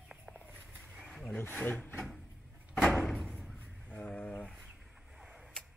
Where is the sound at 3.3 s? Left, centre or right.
Centre.